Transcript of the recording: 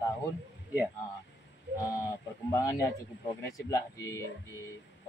Tahun. Iya. Perkembangannya cukup progresif lah di.